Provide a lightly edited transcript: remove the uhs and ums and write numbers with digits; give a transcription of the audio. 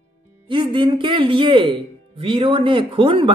इस दिन के लिए वीरों ने खून।